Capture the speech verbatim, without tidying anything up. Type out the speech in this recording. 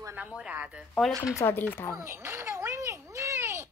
Namorada. Olha como o celular dele tava.